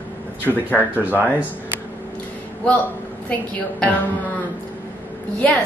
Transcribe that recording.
through the character's eyes? Well, thank you. Yes.